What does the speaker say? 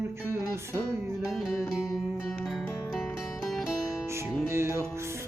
Türkü söyledim. Şimdi yoksun.